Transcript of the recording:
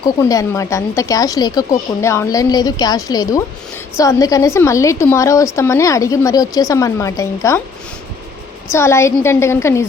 లేకోకుండే అనమాట. అంత cash లేకపోకుండే, online లేదు, క్యాష్ లేదు. సో అందుకనేసి మళ్ళీ టుమారో వస్తామని అడిగి మరీ వచ్చేసామన్నమాట ఇంకా. సో అలా ఏంటంటే కనుక.